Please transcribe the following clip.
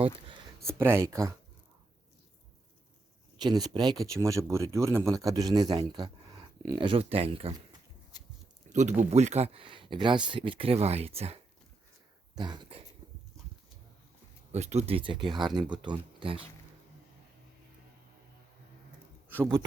От спрейка. Чи не спрейка, чи може бордюрна, бо така дуже низенька, жовтенька. Тут бубулька якраз відкривається. Так. Ось тут дивіться, який гарний бутон теж. Що бутон?